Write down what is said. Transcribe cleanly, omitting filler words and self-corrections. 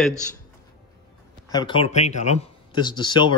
Have a coat of paint on them. This is the silver.